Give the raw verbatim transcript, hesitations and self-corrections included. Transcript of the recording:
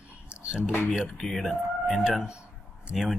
Simply we have created an intern, new.